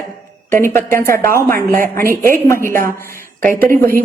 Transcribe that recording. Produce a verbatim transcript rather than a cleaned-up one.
त्यांनी पत्त्यांचा डाव मांडलाय आणि एक महिला काहीतरी वही.